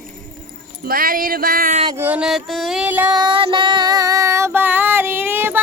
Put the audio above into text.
বাড়ির বাগুন তুইল না, বাড়ির।